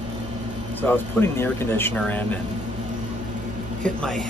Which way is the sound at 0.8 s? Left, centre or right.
Centre.